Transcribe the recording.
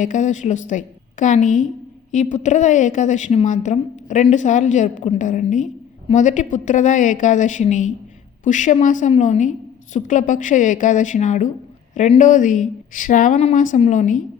ఏకాదశులు వస్తాయి. కానీ ఈ పుత్రదా ఏకాదశిని మాత్రం రెండుసార్లు జరుపుకుంటారండి. మొదటి పుత్రదా ఏకాదశిని పుష్యమాసంలోని శుక్లపక్ష ఏకాదశి నాడు, రెండోది శ్రావణ మాసంలోని.